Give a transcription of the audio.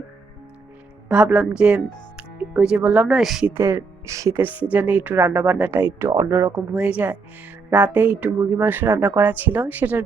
ভাবলাম যে ওই যে বললাম না, শীতের শীতের সিজনে একটু রান্নাবান্নাটা একটু অন্যরকম হয়ে যায়। রাতে একটু মুরগি মাংস রান্না করা ছিল, সেটার।